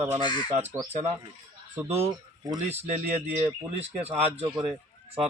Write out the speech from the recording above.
ব্যানার্জি কাজ করছে না, শুধু পুলিশ লেলিয়ে দিয়ে পুলিশকে সাহায্য করে।